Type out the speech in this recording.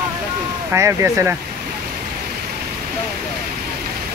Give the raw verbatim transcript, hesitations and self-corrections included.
I have D S L R.